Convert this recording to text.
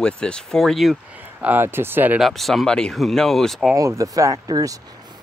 With this for you to set it up, somebody who knows all of the factors.